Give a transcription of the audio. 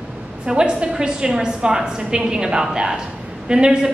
So what's the Christian response to thinking about that? Then there's a